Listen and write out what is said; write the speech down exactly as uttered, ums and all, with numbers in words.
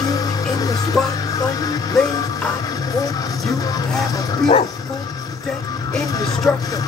In the spotlight, ladies, I hope you have a beautiful day. Indestructible.